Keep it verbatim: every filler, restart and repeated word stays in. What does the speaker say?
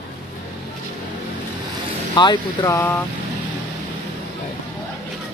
Hai Putra.